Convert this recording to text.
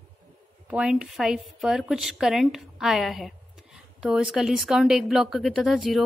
0.5 पर कुछ करंट आया है। तो इसका लीस्ट काउंट एक ब्लॉक का कितना था?